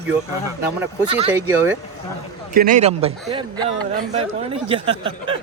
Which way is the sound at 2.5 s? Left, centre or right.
Right.